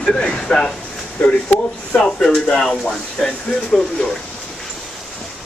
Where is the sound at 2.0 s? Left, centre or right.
Centre.